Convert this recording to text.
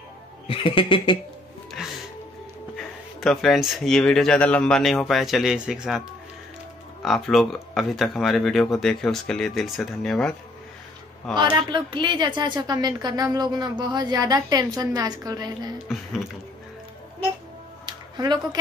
तो फ्रेंड्स ये वीडियो ज़्यादा लंबा नहीं हो पाया, चलिए इसी के साथ आप लोग अभी तक हमारे वीडियो को देखे उसके लिए दिल से धन्यवाद। और आप लोग प्लीज़ अच्छा अच्छा कमेंट करना, हम लोग ना बहुत ज़्यादा टेंशन में आजकल रह रहे हैं। हम लोग को।